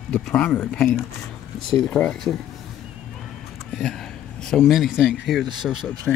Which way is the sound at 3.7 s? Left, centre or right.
Centre.